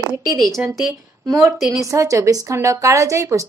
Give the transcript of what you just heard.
ଭେଟି ଦେଇଛନ୍ତି ମୋଟ 324 ଖଣ୍ଡ କାଳଜୟୀ ପୁସ୍ତକ।